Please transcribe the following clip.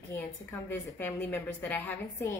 Again, to come visit family members that I haven't seen.